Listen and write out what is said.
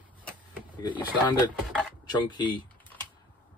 You get your standard chunky